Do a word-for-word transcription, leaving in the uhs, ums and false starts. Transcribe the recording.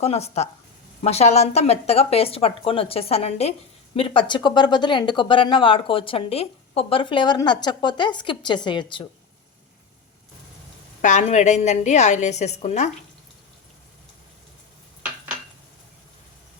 వస్తా. మసాలా అంతా మెత్తగా పేస్ట్ పట్టుకొని వచ్చేసానండి. మీరు పచ్చి కొబ్బరి బదులు ఎండు కొబ్బరి అన్నా వాడుకోవచ్చండి. కొబ్బరి ఫ్లేవర్ నచ్చకపోతే స్కిప్ చేసేయచ్చు. Pan వేడైందండి, oil వేసేసుకున్నా.